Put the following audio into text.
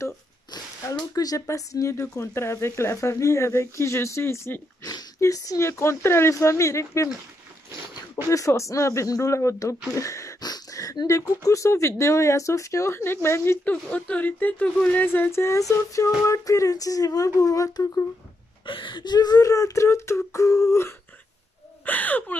Alors que j'ai pas signé de contrat avec la famille avec qui je suis ici. J'ai signé contrat les familles. On fait forcément be ŋɖo la wɔ dɔ kpe. Ŋɖe kuku so vidéo ya so fio ne gba nyi autorité togolaise dza so fio wa kpe ɖe ŋuti nye ma gbɔ va Togo. Je veux rentrer au Togo.